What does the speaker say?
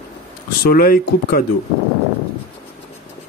Solèy koup kado.